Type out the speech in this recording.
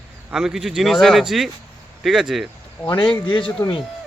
আমি কিছু জিনিস দাদা। এনেছি, ঠিক আছে? অনেক দিয়েছো তুমি।